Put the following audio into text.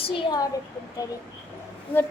ఆడుకుంటుంది.